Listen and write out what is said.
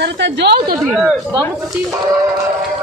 জল তো দিন বাবু।